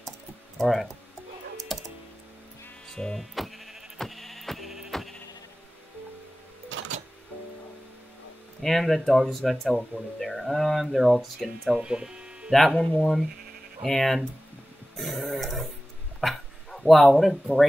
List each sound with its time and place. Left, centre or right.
0.6 s speech: centre
1.7 s music: centre
2.9 s a sound: centre
3.2 s bleat: centre
8.6 s speech: centre
11.8 s speech: right
12.4 s speech: centre
12.7 s speech: left
13.8 s speech: centre
15.0 s a sound: centre
16.2 s bow-wow: centre
16.9 s speech: centre